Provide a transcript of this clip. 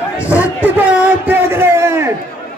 सत्य को आप देख रहे हैं।